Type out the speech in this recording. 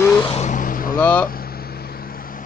Voilà.